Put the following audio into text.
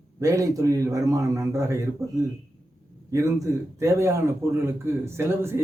வேலை தொழிலில் வருமானம் நன்றாக இருந்து தேவையான பொருள்களுக்கு செலவு செய்ய.